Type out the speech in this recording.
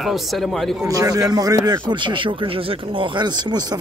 والسلام عليكم. الجالية المغربية كل شيء، شكرا، جزاك الله خير السي مصطفى.